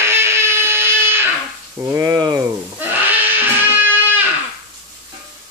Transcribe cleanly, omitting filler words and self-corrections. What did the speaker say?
Whoa.